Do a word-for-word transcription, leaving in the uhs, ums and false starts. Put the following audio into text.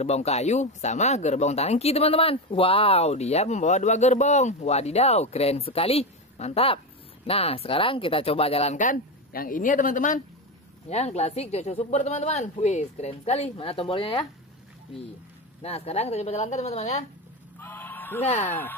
Gerbong kayu sama gerbong tangki teman-teman. Wow, dia membawa dua gerbong. Wadidaw, keren sekali. Mantap. Nah, sekarang kita coba jalankan yang ini ya teman-teman. Yang klasik Coco Super teman-teman. Wih, keren sekali. Mana tombolnya ya? Wih. Nah, sekarang kita coba jalankan teman-teman ya. Nah,